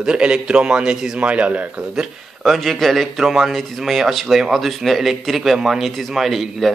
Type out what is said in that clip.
Elektromanyetizma ile alakalıdır. Öncelikle elektromanyetizmayı açıklayayım. Adı üstünde elektrik ve manyetizma ile ilgilenen.